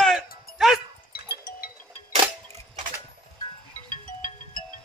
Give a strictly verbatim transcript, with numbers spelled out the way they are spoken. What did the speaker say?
Chest.